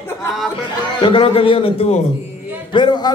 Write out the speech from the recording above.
Yo creo que bien estuvo. Pero.